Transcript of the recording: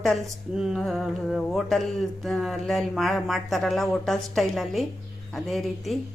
ಹೋಟೆಲಲ್ಲಿ ಮಾಡ್ತಾರಲ್ಲ ಹೋಟೆಲ್ ಸ್ಟೈಲಲ್ಲಿ, ಅದೇ ರೀತಿ.